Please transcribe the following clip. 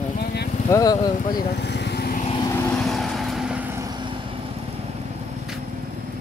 Có gì đâu.